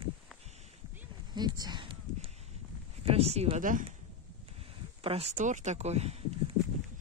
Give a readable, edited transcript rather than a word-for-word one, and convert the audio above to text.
Видите? Красиво, да? Простор такой.